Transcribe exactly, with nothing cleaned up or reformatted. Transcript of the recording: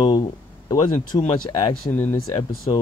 It wasn't too much action in this episode.